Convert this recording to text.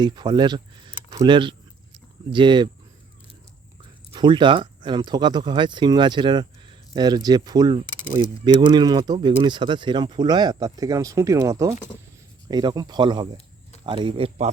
এই ফুলের যে ফুলটা এরকম থোকা থোকা হয়, সিম গাছের এর যে ফুল ওই বেগুনির মতো, বেগুনির সাথে সেরকম ফুল হয়, আর তার থেকে এরকম শুঁটির মতো এইরকম ফল হবে। আর এর পাতা।